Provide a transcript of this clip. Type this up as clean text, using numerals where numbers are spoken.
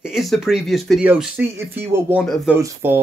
It is the previous video. See if you were one of those four.